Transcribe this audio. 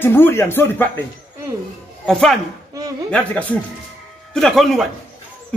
Mbuuɗi am soodi paɗɗe. On faami? Mi arti ka suudu. Tuta ko honɗum waɗi?